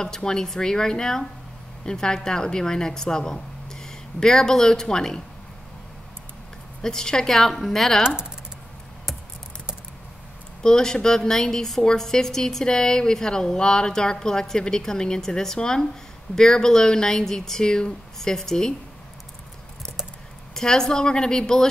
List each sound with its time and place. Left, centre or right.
0.0 s a woman's voice: centre
6.8 s a woman's voice: centre
10.6 s a woman's voice: centre
20.5 s a woman's voice: centre